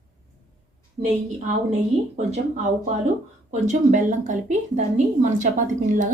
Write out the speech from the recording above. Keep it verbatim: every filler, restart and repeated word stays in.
నెయ్యి, ఆవు నెయ్యి, కొంచెం ఆవు పాలు, కొంచెం బెల్లం కలిపి దాన్ని మనం చపాతీ పిండిలాగా.